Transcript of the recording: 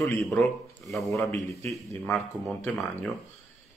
Libro, Lavorability, di Marco Montemagno,